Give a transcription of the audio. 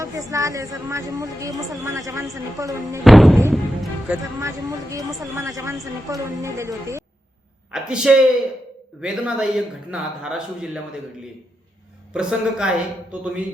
ऑफिसला आले सर, माझी मुलगी मुसलमानाच्या माणसांनी पळवून नेली होती. तर माझी मुलगी मुसलमानाच्या माणसांनी पळवून नेलेली होती. अतिशय वेदनादायी एक घटना धाराशिव जिल्ह्यामध्ये घडली आहे. प्रसंग काय आहे तो तुम्ही